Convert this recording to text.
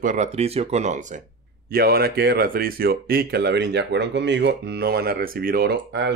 Ratricio con 11. Y ahora que Ratricio y Calaverín ya jugaron conmigo, no van a recibir oro al